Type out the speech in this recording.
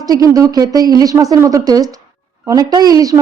কিন্তু খেতে ইলিশ মাছের মতো টেস্ট, অনেকটাই ইলিশ।